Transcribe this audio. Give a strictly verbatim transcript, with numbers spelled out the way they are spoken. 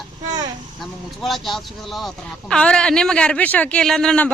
ನಮ್ಮ ಮುಚ್ಕೊಳಕ್ ಯಾವ್ದು ಸಿಗೋದಿಲ್ಲ ಆ ಥರ ಹಾಕೊಂಡ್. ಅವ್ರ ನಿಮ್ಗೆ ಅರ್ಬಿ ಶೋಕಿ ಇಲ್ಲ ಅಂದ್ರೆ. ನಮ್ಮ.